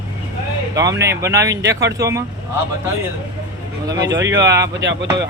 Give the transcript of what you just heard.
તો અમને બનાવીને દેખાડશો આમાં? હા, બતાવીએ. તો તમે જોઈ લો, આ બધો.